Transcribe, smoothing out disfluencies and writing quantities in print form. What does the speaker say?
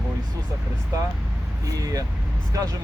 Ісуса Христа і скажемо.